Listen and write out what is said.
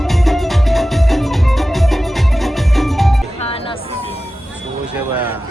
શું છે ભાઈ?